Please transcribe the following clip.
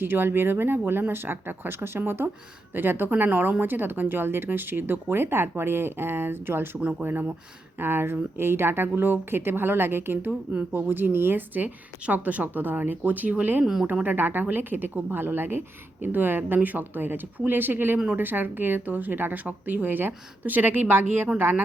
জল বেরোবে না, বললাম না শাকটা খসখসে মতো। তো যতক্ষণ না নরম হচ্ছে ততক্ষণ জল দিয়ে একটুখানি সিদ্ধ করে তারপরে জল শুকনো করে নেবো। আর এই ডাঁটাগুলো খেতে ভালো লাগে, কিন্তু প্রভুজি নিয়ে এসছে শক্ত শক্ত ধরনের, কচি হলে মোটা মোটা ডাঁটা হলে খেতে খুব ভালো লাগে, কিন্তু একদমই শক্ত হয়ে গেছে। ফুল এসে গেলে নোটে শাকের তো সে ডাঁটা শক্তই হয়ে যায়, তো সেটাকেই বাগিয়ে এখন রান্না।